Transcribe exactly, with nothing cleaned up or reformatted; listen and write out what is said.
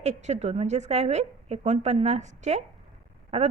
एकशे दोन, म्हणजेच काय होईल? एकोणपन्नासचे. आता.